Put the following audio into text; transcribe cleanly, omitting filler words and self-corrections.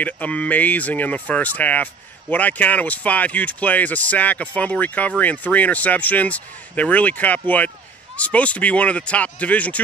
Amazing in the first half. What I counted was 5 huge plays, a sack, a fumble recovery, and 3 interceptions. They really kept what supposed to be one of the top Division II.